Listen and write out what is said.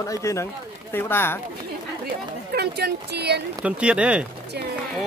អីគេហ្នឹងទេវតា ក្រុមជនជាតិ ជនជាតិទេ ចា។